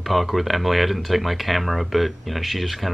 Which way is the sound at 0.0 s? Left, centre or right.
Centre.